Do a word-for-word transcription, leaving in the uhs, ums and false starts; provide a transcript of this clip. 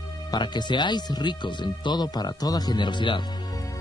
Para que seáis ricos en todo para toda generosidad.